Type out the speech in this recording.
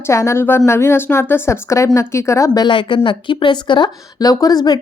चॅनलवर नवीन असणार तर सबस्क्राईब नक्की करा, बेल आयकन नक्की प्रेस करा. लवकरच भेट.